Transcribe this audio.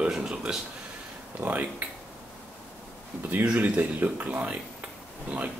Versions of this, like, but usually they look like